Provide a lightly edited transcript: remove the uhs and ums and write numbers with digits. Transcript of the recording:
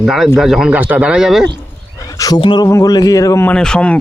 যখন গাছটা দাঁড়ায় যাবে। শুকনো রোপণ করলে কি এরকম মানে?